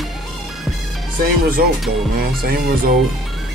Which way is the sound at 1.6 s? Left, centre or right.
Right.